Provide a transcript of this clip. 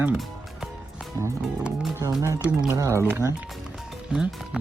ำ นะโอ้จะเอาหน้าจุ่มลงมาแล้วเหรอลูกฮะ ฮะ